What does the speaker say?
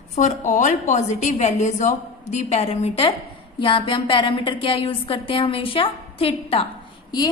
For all positive values of the parameter, यहाँ पे हम पैरामीटर क्या यूज करते हैं हमेशा, थीटा। ये।